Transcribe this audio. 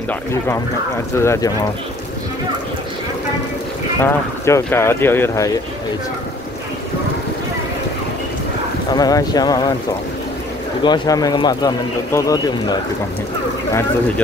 你讲，这在讲哦。啊，就改了第二月台一次。啊，没关系啊，慢慢走。你讲下面个马站门都多多点唔来，就讲，啊，这是就。